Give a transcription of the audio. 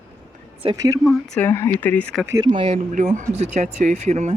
Це фірма, це італійська фірма, я люблю взуття цієї фірми.